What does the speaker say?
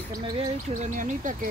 Que me había dicho doña Anita que